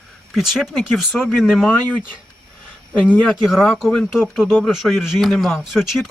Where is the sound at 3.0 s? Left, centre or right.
Centre.